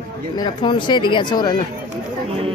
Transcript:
मेरा फोन से दिया छोरा ना।